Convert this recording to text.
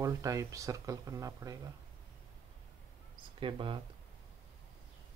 Oval type circle करना पड़ेगा। इसके बाद।